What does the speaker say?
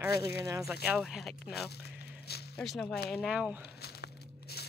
Earlier, and I was like, oh heck no, there's no way. And now